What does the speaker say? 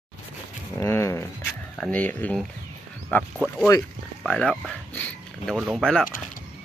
อันนี้อึ่ง ปากขวดโอ้ย ไปแล้ว โดนลงไปแล้ว